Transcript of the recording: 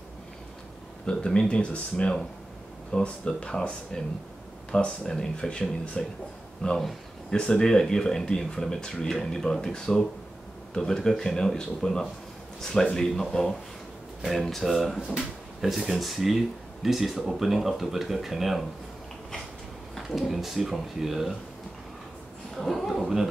The main thing is the smell, because the pus and infection inside. Now, yesterday I gave an anti-inflammatory antibiotic, so the vertical canal is open up slightly, not all. And as you can see, this is the opening of the vertical canal. You can see from here, the opening of